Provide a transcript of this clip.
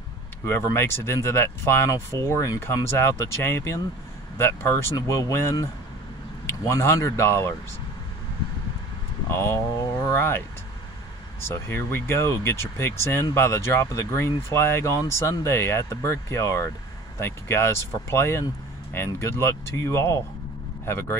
Whoever makes it into that final four and comes out the champion, that person will win $100. All right. So here we go. Get your picks in by the drop of the green flag on Sunday at the Brickyard. Thank you guys for playing, and good luck to you all. Have a great